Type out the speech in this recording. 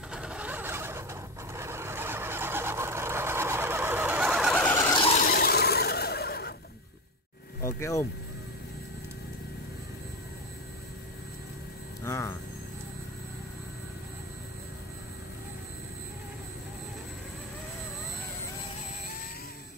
Oke, Om. Nah.